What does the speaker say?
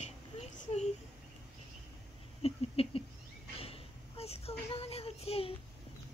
Hi, sweetie. What's going on out there?